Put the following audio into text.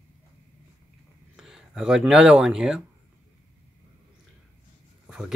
I got another one here.